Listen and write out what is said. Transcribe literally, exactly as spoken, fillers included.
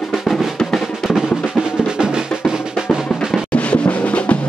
(no speech)